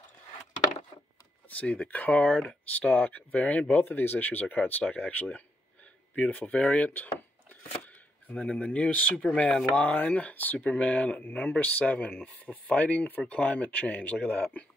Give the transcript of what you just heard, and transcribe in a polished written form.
Let's see the card stock variant. Both of these issues are cardstock, actually. Beautiful variant. And then in the new Superman line, Superman number 7, Fighting for Climate Change. Look at that.